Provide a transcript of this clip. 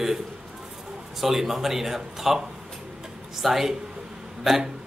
Solid Mahogany นะครับ Top Side Back.